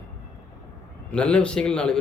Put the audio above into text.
நல்ல விஷயங்கள் 4 பேர்.